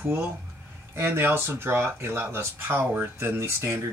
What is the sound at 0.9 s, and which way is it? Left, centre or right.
Speech, right.